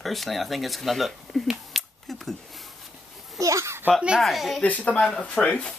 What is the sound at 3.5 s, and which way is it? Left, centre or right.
Speech, right.